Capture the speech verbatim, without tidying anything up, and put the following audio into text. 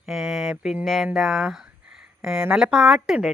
പിന്നെ എന്താ, നല്ല പാട്ടുണ്ട്.